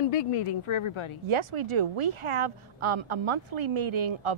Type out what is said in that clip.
Big meeting for everybody. Yes, we do. We have a monthly meeting of